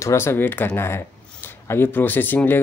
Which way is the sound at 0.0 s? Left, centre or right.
Left.